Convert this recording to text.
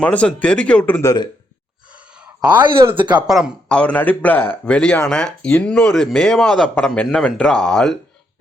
மனுஷன் தெறிக்க விட்டுருந்தார். ஆயுத எழுத்துக்கு அப்புறம் அவர் நடிப்பில் வெளியான இன்னொரு மே மாத படம் என்னவென்றால்